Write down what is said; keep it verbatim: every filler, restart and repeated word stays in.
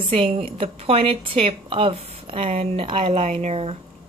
Using the pointed tip of an eyeliner.